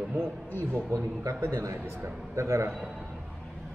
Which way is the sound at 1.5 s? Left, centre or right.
Right.